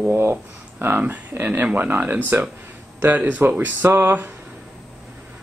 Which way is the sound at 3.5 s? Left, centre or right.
Right.